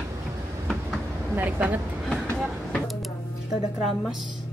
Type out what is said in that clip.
Menarik banget. Kita udah keramas.